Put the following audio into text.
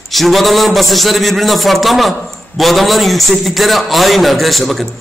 Şimdi bu adamların basınçları birbirinden farklı ama bu adamların yükseklikleri aynı arkadaşlar bakın.